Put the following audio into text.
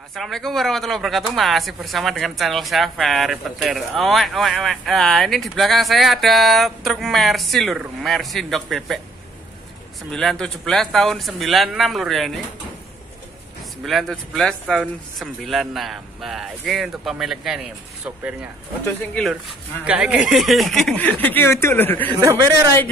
Assalamualaikum warahmatullahi wabarakatuh. Masih bersama dengan channel saya, Ferry Petir. Oek, oek, oek. Nah, ini di belakang saya ada truk Mercy lur, Mercy Ndok Bebek 917 tahun 96 lur ya ini. 917 tahun 96. Nah, ini untuk pemiliknya nih, sopirnya. Ojo sing iki lur. Gak iki untuk lur. Sopirnya ra iki.